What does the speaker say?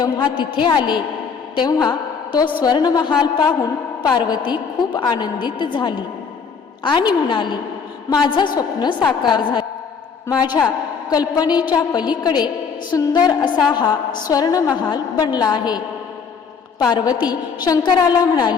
जेव्हा तिथे आले तेव्हा तो स्वर्णमहाल पाहून पार्वती खूप आनंदित झाली आणि म्हणाली, माझं स्वप्न साकार झाले. माझ्या कल्पनेच्या पलीकडे सुंदर असा हा स्वर्णमहाल बनला आहे. पार्वती शंकराला म्हणाली.